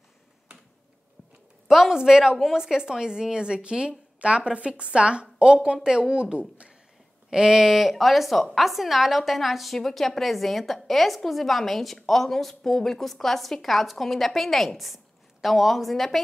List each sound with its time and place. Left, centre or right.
1.7 s a woman's voice: centre
7.2 s a woman's voice: centre